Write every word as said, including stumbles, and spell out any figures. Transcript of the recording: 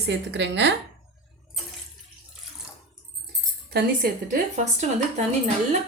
சேர்த்துக்கிறேங்க. தண்ணி சேர்த்துட்டு ஃபஸ்ட்டு வந்து தண்ணி நல்லா